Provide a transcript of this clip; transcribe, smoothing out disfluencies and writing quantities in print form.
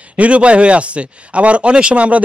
নিরুপায় হয়ে আসছে। আবার অনেক সময় আমরা।